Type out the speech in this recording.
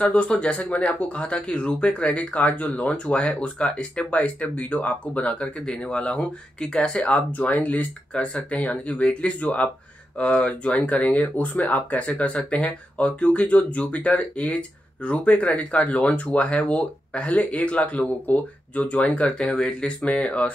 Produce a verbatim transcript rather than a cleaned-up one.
दोस्तों, जैसा कि मैंने आपको कहा था कि RuPay credit card जो लॉन्च हुआ है उसका step by step video आपको बना करके देने वाला हूं कि कैसे आप ज्वाइन लिस्ट कर सकते हैं, यानी कि वेट लिस्ट जो आप ज्वाइन करेंगे उसमें आप कैसे कर सकते हैं। और क्योंकि जो Jupiter Edge RuPay credit card launch हुआ है वो पहले एक लाख लोगों को जो ज्वाइन करते हैं वेट लिस्ट में।